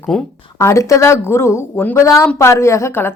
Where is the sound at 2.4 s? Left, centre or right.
Left.